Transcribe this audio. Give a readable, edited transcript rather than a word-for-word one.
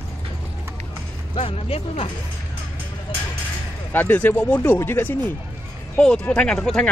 Bang, nak beli apa bang? Tak ada, saya buat bodoh je kat sini. Oh, tepuk tangan, tepuk tangan.